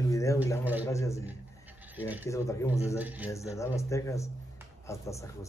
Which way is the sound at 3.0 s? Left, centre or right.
Centre.